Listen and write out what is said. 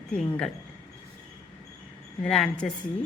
திங்கள். இதில் answer C.